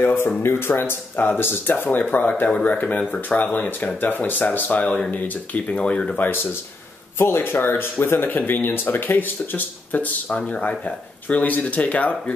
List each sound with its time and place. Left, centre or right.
0.0 s speech: left
5.7 s speech: left
6.1 s speech: left
7.2 s speech: left